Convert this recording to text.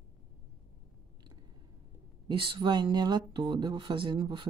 Isso vai nela toda, eu vou fazer, não vou fazer.